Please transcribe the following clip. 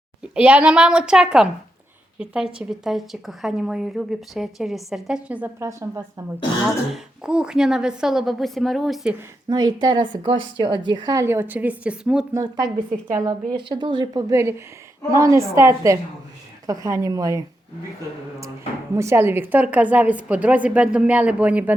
Ja na mamu czekam. Witajcie, witajcie, kochani moi lubi przyjaciele, serdecznie zapraszam Was na mój kanał Kuchnia na wesoło babusi Marusi. No i teraz goście odjechali, oczywiście smutno, tak by się chciało, aby jeszcze dłużej pobyli. No niestety, kochani moi. Musieli Wiktorka zawieźć, po drodze będą mieli, bo oni będą.